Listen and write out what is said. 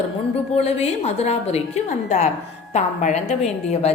முன்பு போலவே மதுராபுரிக்கு வந்தார். தாம் வழங்க வேண்டிய